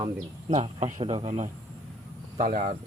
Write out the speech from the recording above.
দিন। না, 500 টাকা নয়। তাহলে আর।